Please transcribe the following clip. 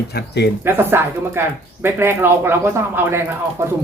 ชัดเจน แล้วก็ใส่ก็เหมือนกันแรกๆเราก็ต้องเอาแรงเราเอาพอสม